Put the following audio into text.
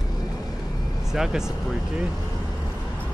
Sekasi puikiai.